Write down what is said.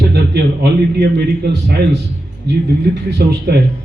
धर्तीवर all India medical science जी दिल्लीतली संस्था आहे.